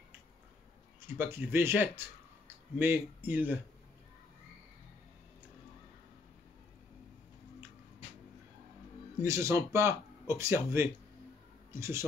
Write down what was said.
Je ne dis pas qu'il végète, mais il ne se sent pas observé. Il ne se sent